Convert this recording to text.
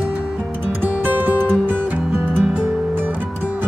(no speech)